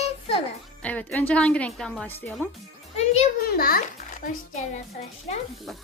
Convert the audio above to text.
sarı. Evet, önce hangi renkten başlayalım? Önce bundan başlayacağız arkadaşlar. Hadi bakalım.